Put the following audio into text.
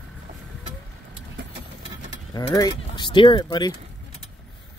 All right, steer it, buddy.